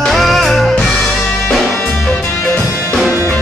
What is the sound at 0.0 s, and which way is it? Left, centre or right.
Music, centre.